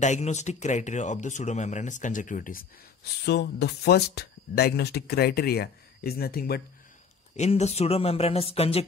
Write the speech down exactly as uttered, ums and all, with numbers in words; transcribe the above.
Diagnostic criteria of the pseudomembranous conjunctivitis. So the first diagnostic criteria is nothing but in the pseudomembranous conjunctivitis.